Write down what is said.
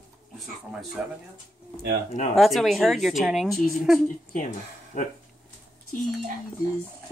This is for my 70th? Yeah. No, Well, that's what we heard you're turning. Cheese into the camera. Look. Cheese.